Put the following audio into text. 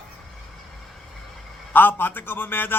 ఆ పథకము మీద.